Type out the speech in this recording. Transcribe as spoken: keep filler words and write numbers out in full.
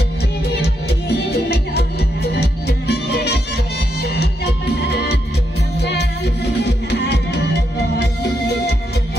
ปีนี้บุญปีที่ไม่ย้อนกลับมาทำงาน เราจะสาวจำปา ทำตามสัญญา ก่อนที่